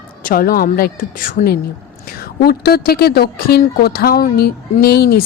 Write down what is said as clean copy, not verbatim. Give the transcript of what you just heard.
চলো আমরা একটু শুনে নিই। উত্তর থেকে দক্ষিণ কোথাও নেই।